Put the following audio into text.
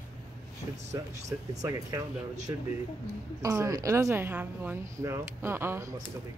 It's like a countdown. It should be. It doesn't have one. No? Uh-uh. It must still be.